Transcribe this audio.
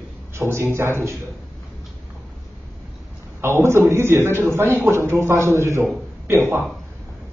重新加进去的。好，我们怎么理解在这个翻译过程中发生的这种变化？